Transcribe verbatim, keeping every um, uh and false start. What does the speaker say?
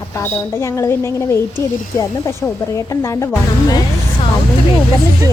അപ്പോൾ അതുകൊണ്ട് ഞങ്ങൾ പിന്നെ ഇങ്ങനെ വെയിറ്റ് ചെയ്തിരിക്കുമായിരുന്നു. പക്ഷേ ഊബർ ചേട്ടൻ ദാണ്ട് വന്നു. വന്നെങ്കിൽ ഊബറിൽ.